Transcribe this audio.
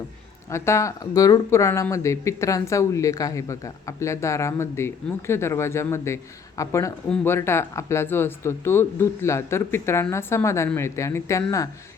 आता गरुड पुराणामध्ये पितरांचा उल्लेख आहे बघा. आपल्या दारामध्ये मुख्य दरवाजामध्ये आपण उंबरठा आपला जो असतो तो धुतला तर पितरांना समाधान मिळते आणि त्यांना.